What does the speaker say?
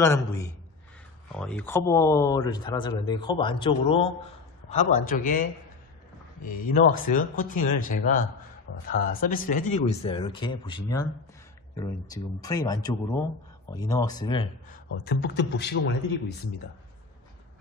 들어가는 부위, 이 커버를 달아서 그런데 커버 안쪽으로 하부 안쪽에 이너 왁스 코팅을 제가 다 서비스를 해드리고 있어요. 이렇게 보시면 이런 지금 프레임 안쪽으로 이너 왁스를 듬뿍듬뿍 시공을 해드리고 있습니다.